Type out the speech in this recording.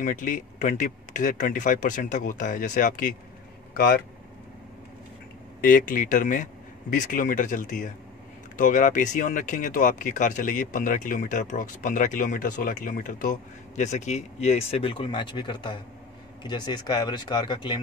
Approximately 20 से 25% तक होता है। जैसे आपकी कार 1 लीटर में 20 किलोमीटर चलती है, तो अगर आप एसी ऑन रखेंगे तो आपकी कार चलेगी 15 kilometre approx, 15 kilometre 16 kilometre. तो जैसे कि ये इससे बिल्कुल मैच भी करता है कि जैसे इसका एवरेज कार का क्लेम।